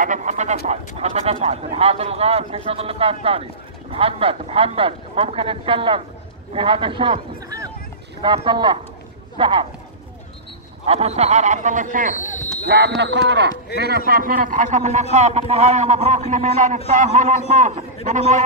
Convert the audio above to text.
هذا محمد أسعد، محمد أسعد الحاضر الغائب في شوط اللقاء الثاني. محمد ممكن يتكلم في هذا الشوط. عبد الله سحر، أبو سحر عبد الله الشيخ لاعب لكوره هنا صافرة حكم اللقاء بالنهاية. مبروك لميلان التأهل والفوز.